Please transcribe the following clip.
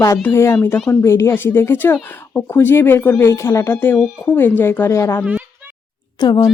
বাধ্য হয়ে আমি তখন বেরিয়ে আসি। দেখেছো, ও খুঁজে বের করবে এই খেলাটাতে, ও খুব এনজয় করে। আর আমি তো।